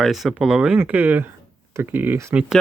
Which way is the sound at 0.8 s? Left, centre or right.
Right.